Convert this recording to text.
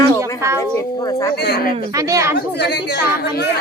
อันเด้ อันผู้เพิ่นติดตามอันนี้